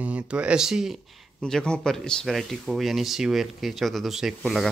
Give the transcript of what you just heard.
तो ऐसी जगहों पर इस वैरायटी को यानी COLK 14201 को लगा।